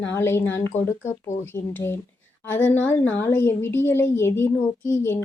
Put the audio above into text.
நாளை நான் கொடுக்கப் போகின்றேன். அதனால் நாளைய விடியலை எதிர்நோக்கி என்.